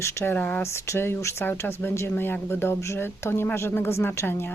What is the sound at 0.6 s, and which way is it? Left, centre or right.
Speech, left.